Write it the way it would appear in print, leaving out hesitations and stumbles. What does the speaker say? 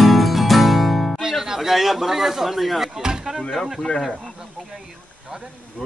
અહીંયા બરાબર છે ને અહીંયા. ખુલે ખુલે હે.